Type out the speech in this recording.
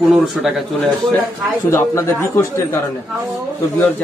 1500 টাকা চলে আসছে শুধু আপনাদের রিকোয়েস্টের কারণে। তো ভিউয়ার।